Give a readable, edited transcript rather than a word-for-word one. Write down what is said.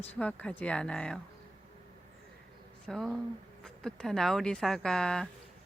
수확하지 않아요. 그래서 풋풋한 아오리사과.